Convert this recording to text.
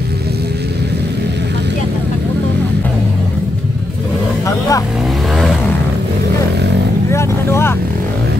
Hala. Sige. Diyan, ikaduha.